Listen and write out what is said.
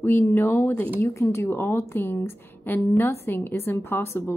We know that you can do all things and nothing is impossible.